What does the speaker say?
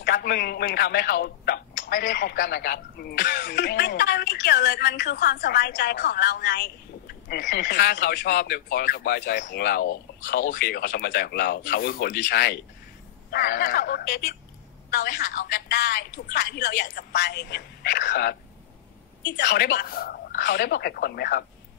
กัดมึงทำให้เขาแบบไม่ได้คบกันนะกัดมึงแม่ง ไม่ใช่ไม่เกี่ยวเลยมันคือความสบายใจของเราไง ถ้าเขาชอบในความสบายใจของเรา เขาโอเคกับความสบายใจของเรา เขาคือคนที่ใช่ ถ้าเขาโอเคที่เราไปหาเอากันได้ ทุกครั้งที่เราอยากจะไปเนี่ย ครับ ที่จะ เขาได้บอกเหตุผลไหมครับ